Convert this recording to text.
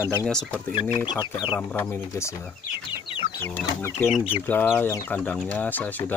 Kandangnya seperti ini pakai ram-ram ini guys ya. Tuh, mungkin juga yang kandangnya saya sudah.